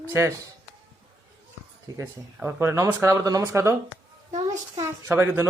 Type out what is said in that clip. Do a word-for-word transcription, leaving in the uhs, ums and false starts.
শেষ, ঠিক আছে। আবার পরে নমস্কার, আবার তো নমস্কার দাও। নমস্কার। সবাইকে ধন্যবাদ।